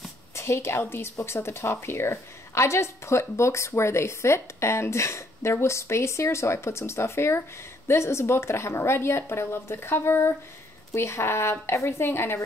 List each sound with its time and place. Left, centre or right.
0.4 s speech: left